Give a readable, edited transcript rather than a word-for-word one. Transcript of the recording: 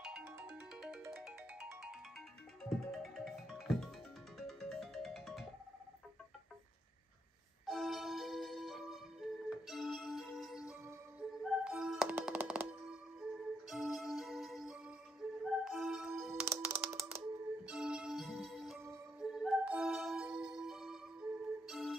(no speech)